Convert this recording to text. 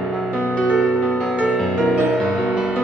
(no speech)